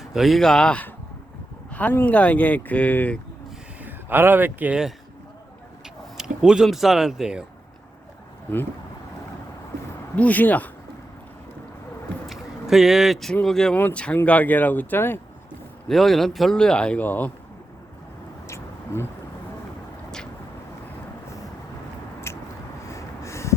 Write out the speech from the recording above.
여기가 한강의 그 아라뱃길 오줌 싸는 데예요. 응? 무엇이냐? 그 중국에 보면 장가계라고 있잖아요. 근데 여기는 별로야 이거. 응?